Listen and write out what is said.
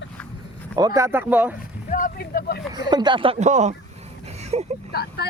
Huwag tatakbo. Grabe yung daba. Huwag tatakbo.